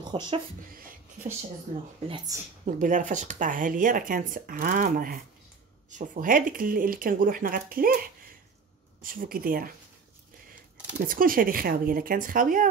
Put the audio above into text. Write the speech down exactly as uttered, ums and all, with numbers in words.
الخرشف كيفاش عزلوه بلاتي قبيلة راه فاش قطعها ليا راه كانت عامرة. شوفوا هذيك اللي كنقولوا حنا غتليح، شوفوا كي دايرة، ما تكونش هذه خاوية، الا كانت خاوية.